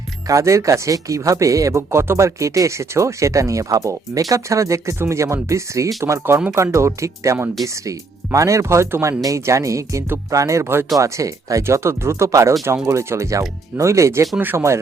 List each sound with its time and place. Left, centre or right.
0.3 s speech: right
10.9 s speech: right
11.6 s speech: right
14.3 s speech: right